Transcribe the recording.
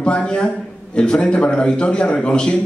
Campaña, el Frente para la Victoria, reconociendo.